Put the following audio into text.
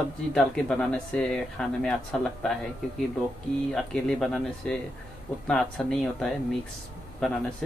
सब्जी डाल के बनाने से खाने में अच्छा लगता है, क्योंकि लौकी अकेले बनाने से उतना अच्छा नहीं होता है, मिक्स बनाने से।